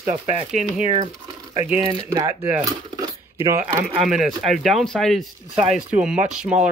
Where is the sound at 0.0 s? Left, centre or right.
Right.